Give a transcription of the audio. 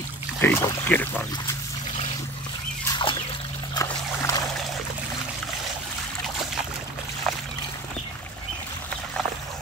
There you go. Get it, Bobby.